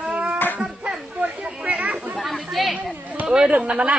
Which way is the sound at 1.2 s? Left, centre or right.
Right.